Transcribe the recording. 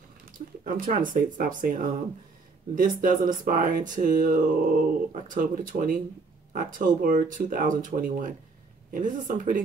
I'm trying to say, stop saying this doesn't expire until October 2021. And this is some pretty